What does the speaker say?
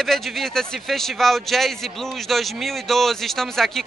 TV Divirta-se Festival Jazz e Blues 2012. Estamos aqui.